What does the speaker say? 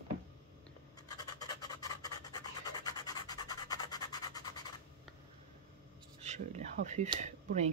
Şöyle hafif bu renk.